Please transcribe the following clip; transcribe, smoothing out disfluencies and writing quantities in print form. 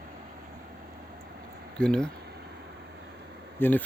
Günü. Yeni.